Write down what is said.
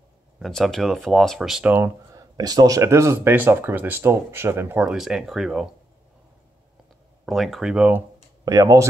And Subtitle the Philosopher's Stone. They still should, if this is based off Kuriboh, they still should have imported at least Ant Kuriboh. Or Link Kuriboh. But yeah, most of